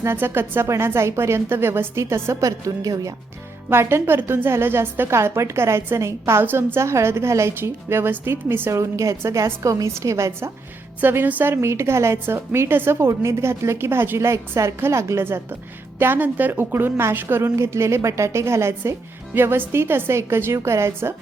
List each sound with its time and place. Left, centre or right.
0.0 s a woman's voice: right
2.4 s a woman's voice: right
3.7 s a woman's voice: right
8.8 s a woman's voice: right
11.0 s a woman's voice: right